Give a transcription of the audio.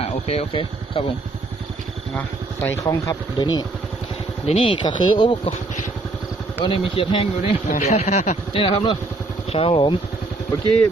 โอเค โอเค ครับผม ใส่ข้องครับ เดี๋ยวนี้ก็คืออุปกรณ์ โอ้ นี่มีเขียดแห้งอยู่นี่ นี่นะครับเนาะ ครับผม เมื่อกี้